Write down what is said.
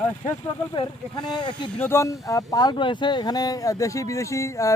সেচ প্রকল্পের এখানে একটি বিনোদন পার্ক রয়েছে। এখানে দেশি বিদেশি